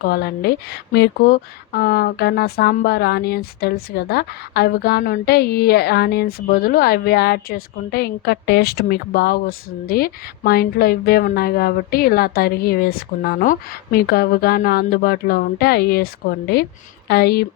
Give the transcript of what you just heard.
వేసుకోవాలండి. మీకు కన్నా సాంబార్ ఆనియన్స్ తెలుసు కదా, అవి కానీ ఉంటే ఈ ఆనియన్స్ బదులు అవి యాడ్ చేసుకుంటే ఇంకా టేస్ట్ మీకు బాగా వస్తుంది. మా ఇంట్లో ఇవే ఉన్నాయి కాబట్టి ఇలా తరిగి వేసుకున్నాను. మీకు అవి కానీ అందుబాటులో ఉంటే అవి వేసుకోండి. అవి.